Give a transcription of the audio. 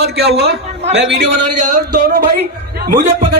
क्या हुआ, मैं वीडियो बनाने जा रहा था, दोनों भाई मुझे पकड़।